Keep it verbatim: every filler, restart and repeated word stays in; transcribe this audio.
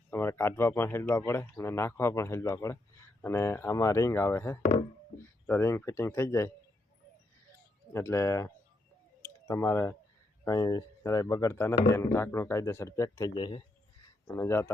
તમારે કાઢવા પણ હેલવા પડે અને નાખવા પણ હેલવા પડે. અને આમાં રિંગ આવે છે, તો રિંગ ફિટિંગ થઈ જાય એટલે તમારે કંઈ જરાય બગડતા નથી અને ઢાંકણું કાયદેસર પેક થઈ જાય છે. અને જ્યાં.